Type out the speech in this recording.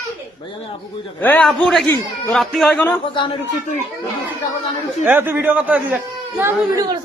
এ আপু কি তোর আত্মীয় হয় কোনো? এ তুই ভিডিও করতে দেখ। না, আমি ভিডিও।